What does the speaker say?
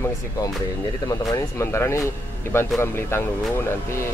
Mengisi komring. Jadi teman-teman ini sementara nih dibantukan Belitang dulu, nanti